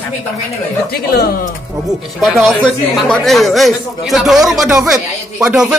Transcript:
Gede iki lho. Abu, Pak David, Pak sedoro Pak David. Pak David.